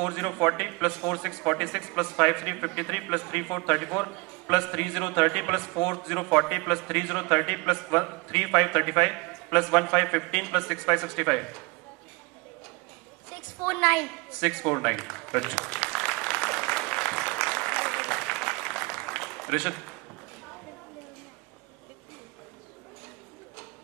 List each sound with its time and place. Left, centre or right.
0.0 s a man's voice: centre
11.2 s speech: centre
13.3 s a sound: centre
13.8 s a man's voice: centre
15.6 s applause: centre
19.3 s a sound: centre